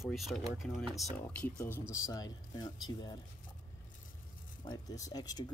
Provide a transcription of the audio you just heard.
Before you start working on it, so I'll keep those ones aside. They're not too bad. Wipe this extra